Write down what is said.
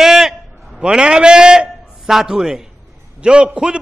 ભણાવે સાધુને. જો ખુદ.